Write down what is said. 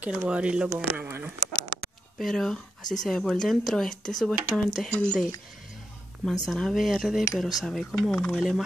Que no puedo abrirlo con una mano. Pero así se ve por dentro. Este supuestamente es el de manzana verde, pero sabe como huele más.